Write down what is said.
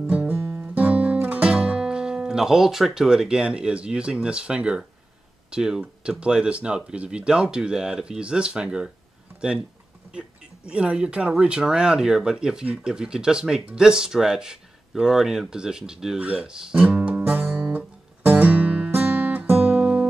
And the whole trick to it, again, is using this finger to play this note, because if you don't do that, if you use this finger, then you know, you're kind of reaching around here, but if you could just make this stretch, you're already in a position to do this.